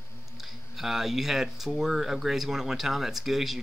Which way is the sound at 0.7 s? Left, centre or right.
Centre.